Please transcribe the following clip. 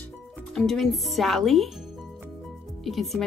I'm doing Sally. You can see my